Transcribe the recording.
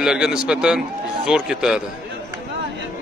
Ularga nisbatan zo'r ketadi.